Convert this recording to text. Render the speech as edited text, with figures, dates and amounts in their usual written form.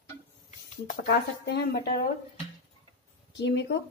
पका सकते हैं मटर और कीमे को।